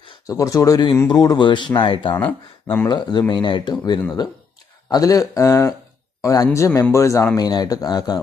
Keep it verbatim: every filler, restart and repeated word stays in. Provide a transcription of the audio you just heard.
So കുറച്ചുകൂടെ ഒരു improved വേർഷനായിട്ടാണ് നമ്മൾ ഇത് മെയിനായിട്ട് വരുന്നത്. അതിൽ ഒരു അഞ്ച് മെമ്പേഴ്സാണ് മെയിനായിട്ട്.